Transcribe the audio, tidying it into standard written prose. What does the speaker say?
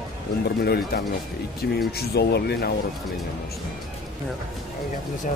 11 millionlik тонировка, 2300 dollarlik наворот qilingan mashina. Gaplashamiz.